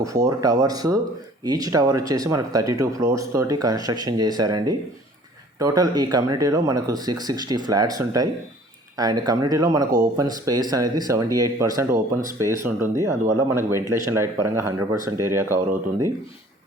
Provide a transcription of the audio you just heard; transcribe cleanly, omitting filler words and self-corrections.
Four towers, each tower వచ్చేసి మనకు 32 floors తోటి కన్స్ట్రక్షన్ చేశారండి. టోటల్ ఈ కమ్యూనిటీలో మనకు 660 ఫ్లాట్స్ ఉంటాయి. అండ్ కమ్యూనిటీలో మనకు ఓపెన్ స్పేస్ అనేది 78% ఓపెన్ స్పేస్ ఉంటుంది. అందువల్ల మనకు వెంటిలేషన్, లైట్ పరంగా 100% ఏరియా కవర్ అవుతుంది.